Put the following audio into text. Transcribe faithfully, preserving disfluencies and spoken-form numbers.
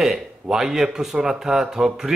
와이에프 소나타 더.